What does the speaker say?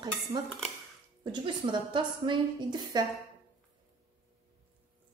Qa yesmeḍ. Wa ǧi bu yesmeḍ aṭṭas, mais ideffa.